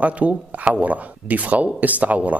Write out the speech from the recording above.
Awra. Die Frau ist Aura.